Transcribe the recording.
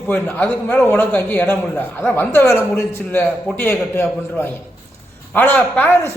போயிடணும், அதுக்கு மேலே உனக்கு அங்கே இடம் இல்லை, அதான் வந்த வேலை முடிஞ்சுச்சு இல்லை, பொட்டியை கட்டு அப்படின்றவாங்க. ஆனால் பாரிஸ்.